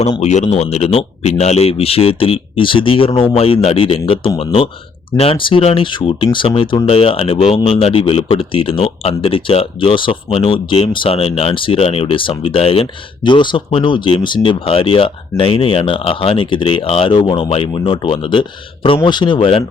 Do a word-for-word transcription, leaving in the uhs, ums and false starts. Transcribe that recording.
ഉയർന്നു വന്നിരുന്നു. പിന്നാലെ വിഷയത്തിൽ വിശദീകരണവുമായി നടി രംഗത്തും വന്നു. നാൻസി റാണി ഷൂട്ടിംഗ് സമയത്തുണ്ടായ അനുഭവങ്ങൾ നടി വെളിപ്പെടുത്തിയിരുന്നു. അന്തരിച്ച ജോസഫ് മനു ജെയിംസ് ആണ് നാൻസി റാണിയുടെ സംവിധായകൻ. ജോസഫ് മനു ജെയിംസിന്റെ ഭാര്യ നൈനയാണ് അഹാനയ്ക്കെതിരെ ആരോപണവുമായി മുന്നോട്ട് വന്നത്. പ്രൊമോഷന് വരാൻ.